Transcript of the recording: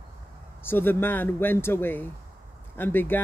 So the man went away and began.